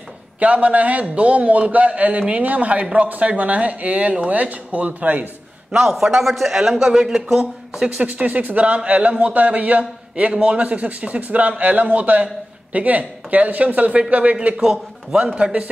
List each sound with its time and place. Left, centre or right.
0.4 s a man's voice: right
5.9 s a man's voice: centre
7.8 s a man's voice: right
14.6 s speech: centre
15.3 s a man's voice: right